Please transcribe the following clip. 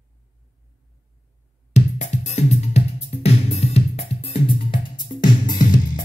(no speech)